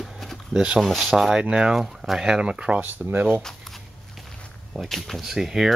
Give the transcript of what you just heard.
This on the side now. I had them across the middle, like you can see here.